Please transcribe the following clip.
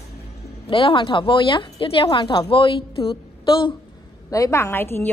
Đấy là hoàng thỏ vôi nhá. Tiếp theo hoàng thỏ vôi thứ tư. Đấy, bảng này thì nhiều.